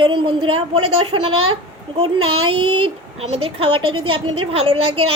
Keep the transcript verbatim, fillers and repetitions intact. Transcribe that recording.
চলুন বন্ধুরা, বলে দাও সোনারা, গুড নাইট। আমাদের খাওয়াটা যদি আপনাদের ভালো লাগে।